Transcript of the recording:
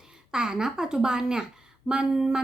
แต่ณปัจจุบันเนี่ยมัน